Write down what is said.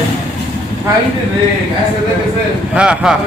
হ্যাঁ হ্যাঁ।